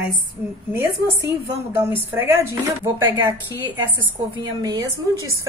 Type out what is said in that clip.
Mas mesmo assim, vamos dar uma esfregadinha. Vou pegar aqui essa escovinha mesmo de esfregar.